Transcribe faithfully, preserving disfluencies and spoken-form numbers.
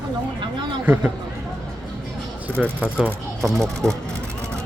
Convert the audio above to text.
너무 당연한 거잖아. 집에 가서 밥 먹고.